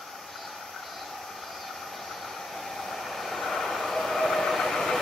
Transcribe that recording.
(no speech)